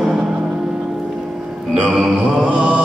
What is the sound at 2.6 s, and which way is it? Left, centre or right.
Music, right.